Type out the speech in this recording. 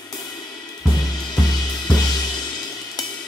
(no speech)